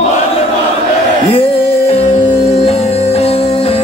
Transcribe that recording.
Yeah.